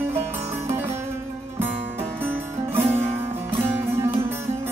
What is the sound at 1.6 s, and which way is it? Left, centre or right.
Music, centre.